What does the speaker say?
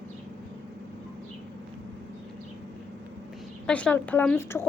Arkadaşlar paramız çok.